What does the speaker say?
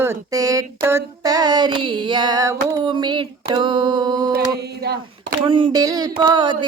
ത്തിട്ടുത്തരിയവുമിട്ടു. മുണ്ടിൽ.